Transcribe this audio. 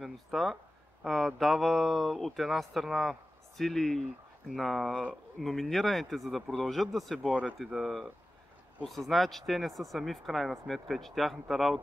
Дава от една страна сили на номинираните, за да продължат да се борят и да осъзнаят, че те не са сами в крайна сметка и че тяхната работа.